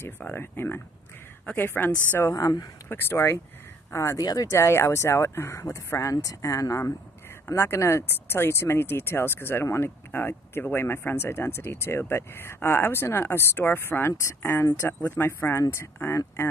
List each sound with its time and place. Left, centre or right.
0.0 s speech: left
2.3 s speech: left
2.9 s speech: left
4.2 s speech: left
4.6 s speech: left
7.4 s speech: left
15.0 s speech: left